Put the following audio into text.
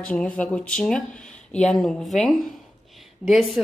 Da gotinha e a nuvem. Desse